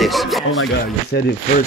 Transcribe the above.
This. Oh my god, you said it first.